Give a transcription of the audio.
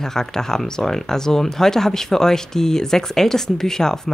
Charakter haben sollen. Also heute habe ich für euch die 6 ältesten Bücher auf